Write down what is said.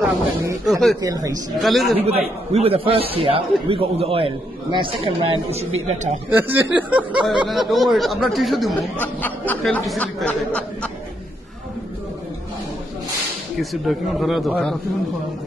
খালি তেল পাইছি। We were the first here, we got all the oil. Now second round, it's a bit better. No, don't worry, আমরা tissue দিব। তেল কিছু লিখতে। কিছু ডকুমেন্ট করা দরকার।